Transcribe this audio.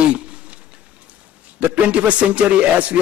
The 21st century, as we